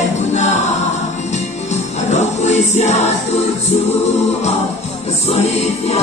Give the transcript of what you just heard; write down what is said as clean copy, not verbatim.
Huna a ropui zia tur chu ka sawi.